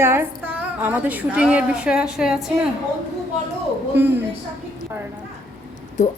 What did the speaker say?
আর আমাদের শুটিংয়ের বিষয় আশয় আছে না। তো।